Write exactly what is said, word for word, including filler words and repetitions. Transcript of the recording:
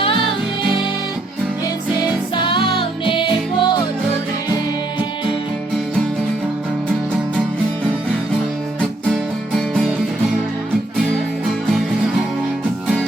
ရင်စင်ဆောင်နေဖို့လိုတယ်။